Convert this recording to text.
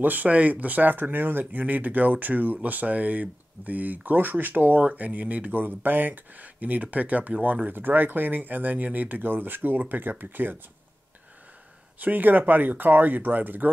Let's say this afternoon that you need to go to, let's say, the grocery store, and you need to go to the bank, you need to pick up your laundry at the dry cleaning, and then you need to go to the school to pick up your kids. So you get up out of your car, you drive to the grocery